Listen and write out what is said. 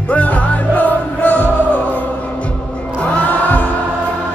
But I don't know.